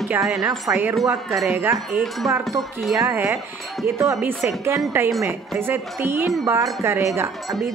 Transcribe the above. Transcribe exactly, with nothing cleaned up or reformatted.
क्या है ना, फायर वॉक करेगा। एक बार तो किया है, ये तो अभी सेकंड टाइम है, ऐसे तीन बार करेगा। अभी।